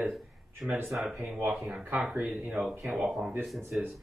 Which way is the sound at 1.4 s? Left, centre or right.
Centre.